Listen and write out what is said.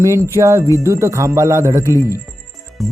सिमेंटच्या विद्युत खांबाला धडकली.